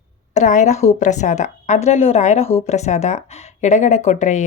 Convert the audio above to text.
ರಾಯರ ಹೂ ಪ್ರಸಾದ. ಅದರಲ್ಲೂ ರಾಯರ ಹೂ ಪ್ರಸಾದ ಎಡಗಡೆ ಕೊಟ್ಟರೆ.